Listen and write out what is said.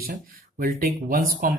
We'll take ones.